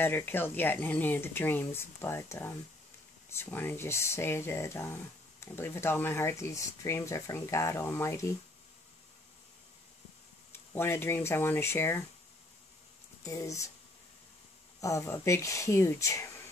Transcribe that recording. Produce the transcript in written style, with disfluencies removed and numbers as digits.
Or killed yet in any of the dreams, but just want to just say that I believe with all my heart these dreams are from God Almighty. One of the dreams I want to share is of a big, huge